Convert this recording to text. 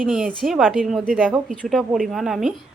নিয়েছি। বাটির মধ্যে দেখো কিছুটা পরিমাণ আমি